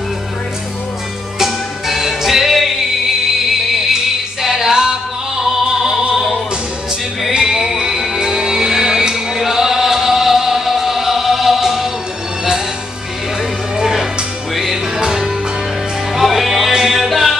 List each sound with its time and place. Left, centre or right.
1.4 s music: centre
5.4 s opera: centre
7.4 s music: centre
7.7 s music: right
13.7 s music: centre
15.0 s music: centre
16.2 s music: centre